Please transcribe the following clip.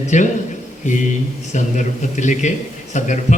ഈ സന്ദർഭത്തിലേക്ക്.